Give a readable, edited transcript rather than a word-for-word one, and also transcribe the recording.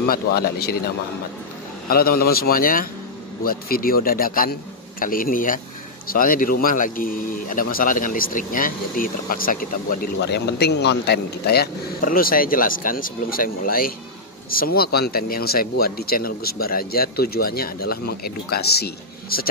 Muhammad wa ala ali Sayyidina Muhammad. Halo teman-teman semuanya, buat video dadakan kali ini ya. Soalnya di rumah lagi ada masalah dengan listriknya, jadi terpaksa kita buat di luar. Yang penting konten kita ya. Perlu saya jelaskan sebelum saya mulai, semua konten yang saya buat di channel Gus Baraja tujuannya adalah mengedukasi.